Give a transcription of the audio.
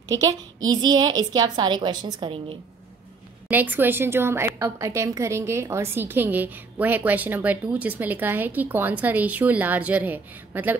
ठीक है, इजी है, इसके आप सारे क्वेश्चंस करेंगे। नेक्स्ट क्वेश्चन जो हम अब अटेम्प्ट करेंगे और सीखेंगे वो है क्वेश्चन नंबर 2, जिसमें लिखा है कि कौन सा रेशियो लार्जर है, मतलब।